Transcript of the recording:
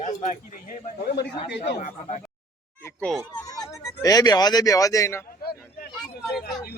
એકો એ બેવા દે, બેવા દે એના.